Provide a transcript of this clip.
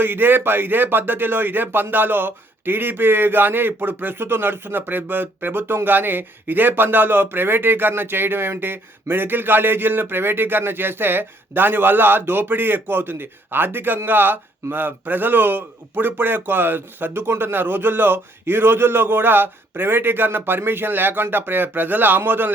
ఇదే పద్ధతిలో, ఇదే పందాలో టీడీపీ కానీ, ఇప్పుడు ప్రస్తుతం నడుస్తున్న ప్రభుత్వం కానీ ఇదే పందాలో ప్రైవేటీకరణ చేయడం ఏమిటి? మెడికల్ కాలేజీలను ప్రైవేటీకరణ చేస్తే దానివల్ల దోపిడీ ఎక్కువ అవుతుంది. ఆర్థికంగా ప్రజలు ఇప్పుడిప్పుడే సర్దుకుంటున్న రోజుల్లో, ఈ రోజుల్లో కూడా ప్రైవేటీకరణ పర్మిషన్ లేకుండా, ప్రజల ఆమోదం.